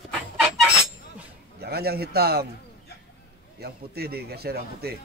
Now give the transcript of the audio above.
Jangan yang hitam. Yang putih digeser yang putih.